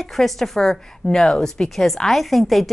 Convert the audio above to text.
Christopher knows, because I think they